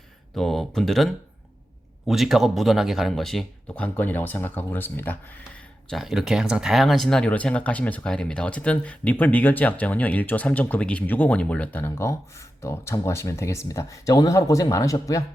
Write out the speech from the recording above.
또 분들은 우직하고 무던하게 가는 것이 또 관건이라고 생각하고 그렇습니다. 자, 이렇게 항상 다양한 시나리오를 생각하시면서 가야 됩니다. 어쨌든 리플 미결제 약정은요, 1조 3,926억 원이 몰렸다는 거 또 참고하시면 되겠습니다. 자, 오늘 하루 고생 많으셨고요.